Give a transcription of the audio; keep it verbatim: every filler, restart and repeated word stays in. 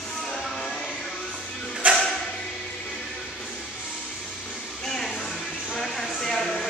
So, and I'm gonna kind of stay out of the way.